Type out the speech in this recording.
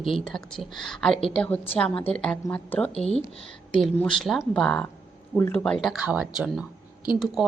লেগেই থাকছে। আর এটা হচ্ছে আমাদের একমাত্র এই তেল মশলা বা উল্টোপাল্টা খাওয়ার জন্য। কিন্তু।